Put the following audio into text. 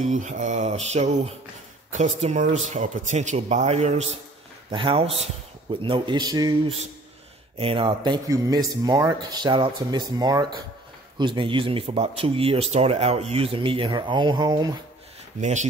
To show customers or potential buyers the house with no issues. And thank you, Miss Mark. Shout out to Miss Mark, who's been using me for about 2 years. Started out using me in her own home. And then she